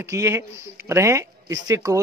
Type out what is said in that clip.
किए रहें, इससे।